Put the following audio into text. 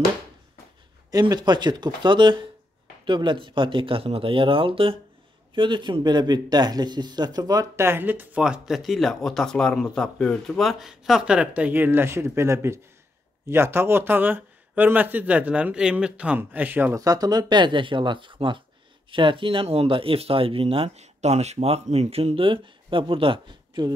Evimiz paket kupçadır. Dövlət ipotekasına da yararlıdır. Gördüyünüz kimi belə bir dəhliz hissəsi var. Dəhliz vasitəsilə otaqlarımıza bölgü var. Sağ tərəfdə yerləşir belə bir yataq otağı. Hörmətli izləyicilərimiz, evimiz tam əşyalı satılır. Bəzi əşyalar çıxmaq şərti ilə onda ev sahibi ilə danışmaq mümkündür. Və burada gördüyünüz.